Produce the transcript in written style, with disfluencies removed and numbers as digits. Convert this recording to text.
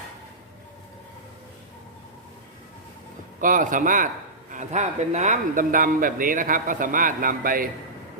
ก็สามารถถ้าเป็นน้ำดำๆแบบนี้นะครับ ก็สามารถนำไป